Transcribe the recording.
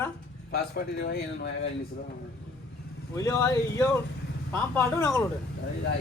First party রে ভাই, এনে নয়া গাড়ি নিছিল। ওইলে ইয়ে পাম্প পাল্টো না করলো।